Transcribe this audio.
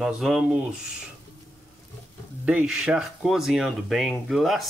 Nós vamos deixar cozinhando bem.